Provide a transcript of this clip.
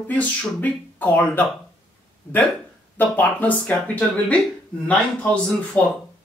Rupees should be called up. Then the partner's capital will be 9,000 for